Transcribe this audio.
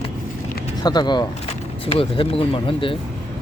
사다가 집에서 해 먹을 만한데.